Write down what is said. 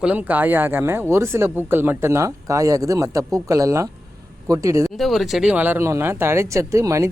பூக்களும் காயாகாமல் ஒரு சில பூக்கள் மட்டும்தான் காயாகுது, மற்ற பூக்கள் எல்லாம் கொட்டிடுது. எந்த ஒரு செடியும் வளரணும்னா தழைச்சத்து மணி.